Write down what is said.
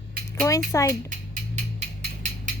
Go inside.